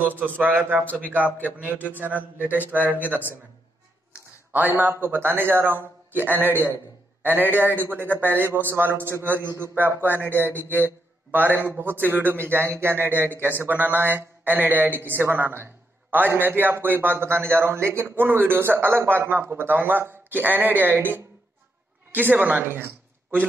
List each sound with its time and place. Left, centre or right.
0.2 s a man's voice: right
4.5 s a man's voice: right